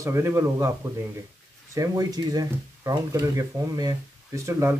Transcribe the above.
Available होगा आपको देंगे। सेम वही चीज़ है, ब्राउन कलर के फॉर्म में है, पिस्टल डाल।